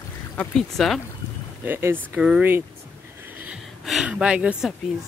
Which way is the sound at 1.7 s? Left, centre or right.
Right.